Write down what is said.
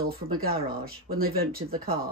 From a garage when they've emptied the car.